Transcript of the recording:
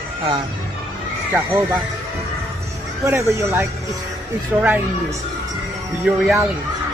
Jehovah, whatever you like, it's alright in you, your reality.